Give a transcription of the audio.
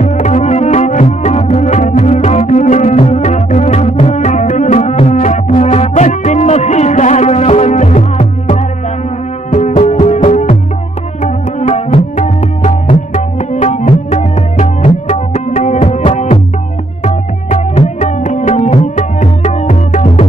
په سپین مخي خالونه.